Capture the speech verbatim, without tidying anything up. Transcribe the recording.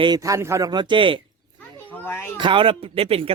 ทันเขาดอกเนาะเจ้ เขาไว้ เขาน่ะได้เป็น